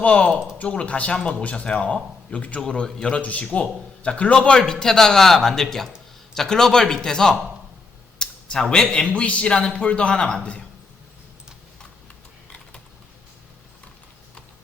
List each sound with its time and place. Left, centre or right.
0.0 s speech: left
3.2 s a man's voice: left; by 7.3 s centre
8.2 s a sound: centre
8.7 s speech: centre